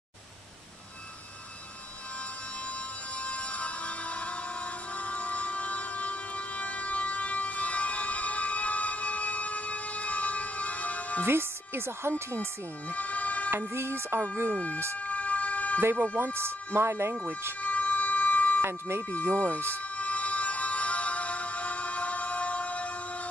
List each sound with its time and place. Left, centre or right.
3.2 s music: left
11.2 s speech: right
12.9 s a sound: left
13.7 s speech: right
14.5 s speech: left
15.0 s vehicle: left
16.3 s speech: right
17.6 s emergency vehicle: left
18.6 s speech: right
19.3 s speech: left
20.0 s music: left